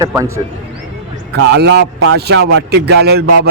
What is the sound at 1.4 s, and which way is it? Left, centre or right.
Speech, right.